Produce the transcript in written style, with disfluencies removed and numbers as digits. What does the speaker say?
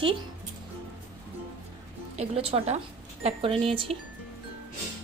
এগুলো 6টা প্যাক করে নিয়েছি।